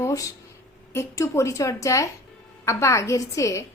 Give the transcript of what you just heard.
একটু পরিচর্যায় আব্বা আগের চেয়ে।